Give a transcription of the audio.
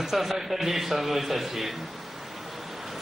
भारतासारखा देश चालवायचा असेल.